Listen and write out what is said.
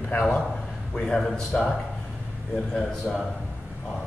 Impala we have in stock. It has